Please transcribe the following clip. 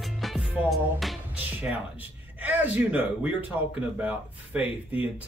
Fall Challenge. As you know, we are talking about faith the